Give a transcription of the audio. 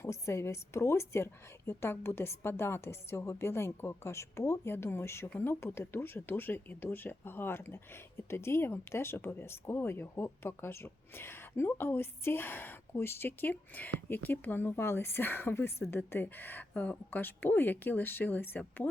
Ось цей весь простір, і отак буде спадати з цього біленького кашпо. Я думаю, що воно буде дуже-дуже і дуже гарне. І тоді я вам теж обов'язково його покажу. Ну, а ось ці кущики, які планувалися висадити у кашпо, які лишилися.